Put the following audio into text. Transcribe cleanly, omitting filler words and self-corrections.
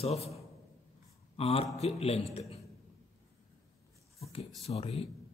Of arc length. Okay, sorry.